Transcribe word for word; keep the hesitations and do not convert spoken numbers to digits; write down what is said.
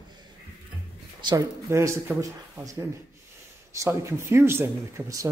So there's the cupboard. I was getting slightly confused then with the cupboard. So.